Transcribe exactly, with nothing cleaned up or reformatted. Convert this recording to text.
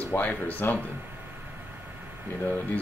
Wife or something. You know, these.